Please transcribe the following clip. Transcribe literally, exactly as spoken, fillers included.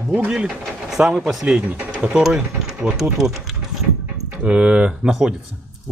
Бугель самый последний, который вот тут вот э, находится.